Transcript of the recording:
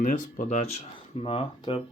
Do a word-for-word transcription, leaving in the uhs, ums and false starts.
Вниз подача на тепло.